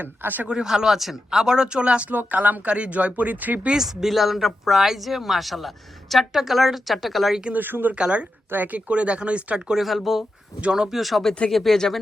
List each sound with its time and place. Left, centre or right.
0.0 s speech: right
0.4 s speech: right
0.7 s speech: centre; by 2.0 s right
2.0 s speech: right
2.7 s speech: right
3.7 s speech: centre
7.5 s speech: right
7.9 s speech: right
9.6 s speech: centre
9.8 s speech: centre